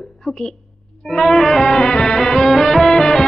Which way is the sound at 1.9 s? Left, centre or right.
Left.